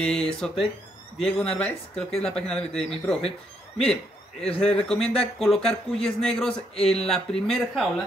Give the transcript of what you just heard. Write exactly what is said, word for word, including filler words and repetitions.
Sotec Diego Narváez, creo que es la página de, de mi profe. Miren, se recomienda colocar cuyes negros en la primer jaula.